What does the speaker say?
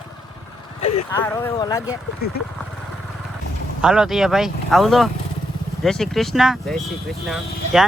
આ રો એવો લાગે. હાલો તિયા ભાઈ, આવજો. જય શ્રી કૃષ્ણ. જય શ્રી કૃષ્ણ. ધ્યાન.